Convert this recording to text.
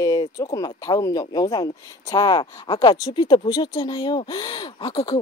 조금만 다음 영상. 자, 아까 주피터 보셨잖아요. 아까 그.